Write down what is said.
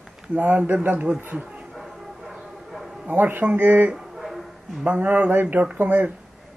নারায়ণ দেবনাথ বলছি। আমার সঙ্গে banglalive.com-এর।